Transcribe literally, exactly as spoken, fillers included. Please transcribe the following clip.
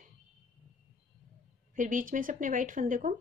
फिर बीच में से अपने वाइट फंदे को हम